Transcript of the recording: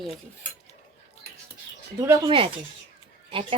নিয়েছি। দু রকমের আছে, একটা।